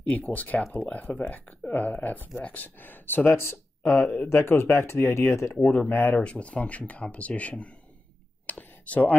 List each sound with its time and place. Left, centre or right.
0.0 s speech: left
5.5 s speech: left
6.2 s speech: centre
8.5 s a sound: left